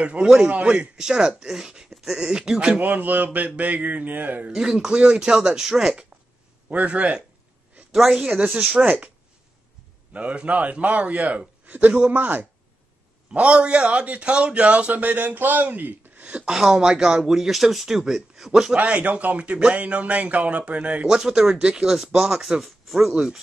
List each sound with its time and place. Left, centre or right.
0.0 s a man's voice: right
0.9 s speech: centre
2.7 s speech: right
4.5 s speech: centre
6.7 s a man's voice: right
7.9 s speech: centre
10.1 s a man's voice: right
13.3 s a man's voice: right
16.2 s a sound: right
16.4 s speech: centre
18.8 s a man's voice: right
21.1 s speech: centre